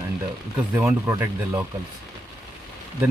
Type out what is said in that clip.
And because they want to protect the locals. The